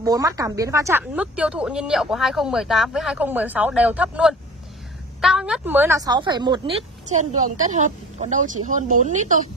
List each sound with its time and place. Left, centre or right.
0.0 s a woman's voice: centre